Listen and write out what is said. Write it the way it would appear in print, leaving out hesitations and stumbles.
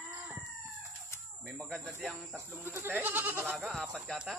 May maganda diyang tatlong itim, malaga, apat yata.